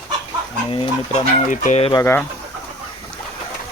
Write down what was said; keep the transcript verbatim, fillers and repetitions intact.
आणि मित्रांनो, इथे बघा.